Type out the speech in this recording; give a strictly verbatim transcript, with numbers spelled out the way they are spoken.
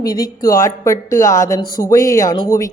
விதிக்கு ஆட்பட்டு அதன் சுவையை அனுபவி.